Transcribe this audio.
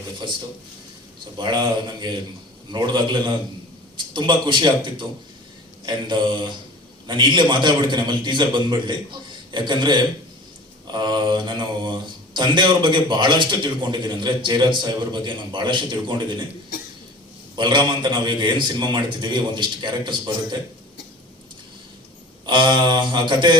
First. So ಭಾಳ ನನಗೆ ನೋಡಿದಾಗಲೆಲ್ಲ ತುಂಬ ಖುಷಿ ಆಗ್ತಿತ್ತು. ಆ್ಯಂಡ್ ನಾನು ಈಗಲೇ ಮಾತಾಡ್ಬಿಡ್ತೇನೆ, ಆಮೇಲೆ ಟೀಸರ್ ಬಂದ್ಬಿಡ್ಲಿ. ಯಾಕಂದರೆ ನಾನು ತಂದೆಯವ್ರ ಬಗ್ಗೆ ಭಾಳಷ್ಟು ತಿಳ್ಕೊಂಡಿದ್ದೀನಿ. ಅಂದರೆ ಜಯರಾಜ್ ಸಾಹೇಬ್ರ ಬಗ್ಗೆ ನಾನು ಭಾಳಷ್ಟು ತಿಳ್ಕೊಂಡಿದ್ದೀನಿ. ಬಲರಾಮ್ ಅಂತ ನಾವೀಗ ಏನು ಸಿನಿಮಾ ಮಾಡ್ತಿದ್ದೀವಿ, ಒಂದಿಷ್ಟು ಕ್ಯಾರೆಕ್ಟರ್ಸ್ ಬರುತ್ತೆ. ಆ ಕತೆ.